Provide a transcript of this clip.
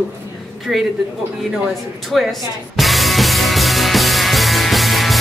Created what we know as a twist.